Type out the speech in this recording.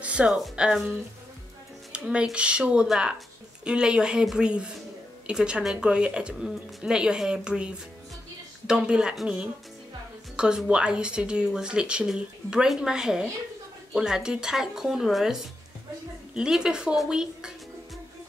So make sure that you let your hair breathe. If you're trying to grow your edge, let your hair breathe. Don't be like me, because what I used to do was literally braid my hair or like do tight cornrows, leave it for a week.